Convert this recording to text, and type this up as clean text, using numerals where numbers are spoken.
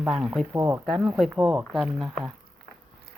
บ้างค่อยพ้อกัน ค่อยพ้อกันนะคะ